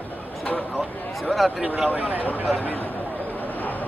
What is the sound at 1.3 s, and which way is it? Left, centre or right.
Speech, centre.